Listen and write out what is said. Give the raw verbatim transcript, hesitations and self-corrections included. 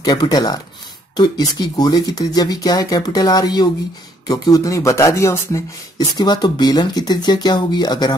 Capital R. तो इसकी गोले की त्रिज्या भी क्या है, कैपिटल आर ही होगी, क्योंकि उतनी बता दिया उसने। इसके बाद तो बेलन की त्रिज्या क्या होगी, अगर हम।